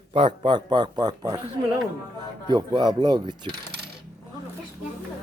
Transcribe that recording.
Bak bak bak bak bak. Yok, bu abla o küçük.